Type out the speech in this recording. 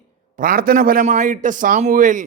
പ്രാർത്ഥന ഫലമായിട്ട് സാമുവേൽ.